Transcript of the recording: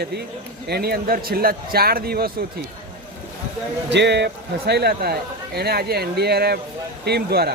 હતી. એની અંદર છેલ્લા 4 દિવસોથી જે ફસાયેલા હતા એને આજે એનડીઆરએફ ટીમ દ્વારા.